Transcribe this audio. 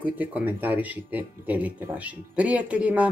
Komentarišite, delite vašim prijateljima.